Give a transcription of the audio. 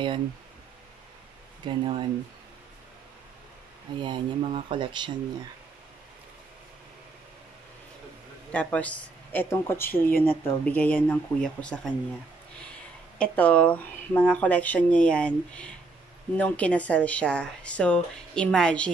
Yun. Ganon. Ayan, yung mga collection niya. Tapos, etong kutsilyo na to, bigayan ng kuya ko sa kanya. Ito, mga collection niya yan nung kinasal siya. So, imagine.